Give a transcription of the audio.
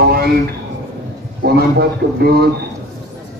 ወልድ ወመንፈስ ቅዱስ።